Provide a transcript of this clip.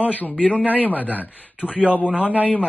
هاشون بیرون نیومدن، تو خیابون ها نیومدن.